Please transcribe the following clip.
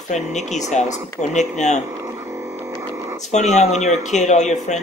Friend Nicky's house, or Nick now. It's funny how when you're a kid, all your friends